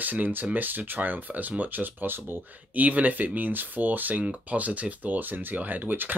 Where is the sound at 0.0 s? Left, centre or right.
Right.